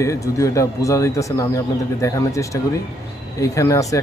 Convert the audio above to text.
যদিও এটা বোঝা যাইতেছে না, আমি আপনাদেরকে দেখানোর চেষ্টা করি। এইখানে আছে।